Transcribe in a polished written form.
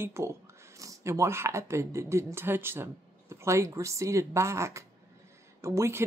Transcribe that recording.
People. And what happened? It didn't touch them. The plague receded back. And we can.